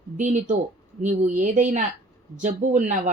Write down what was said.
దీనితో నీవు ఏదైనా జబ్బు ఉన్న.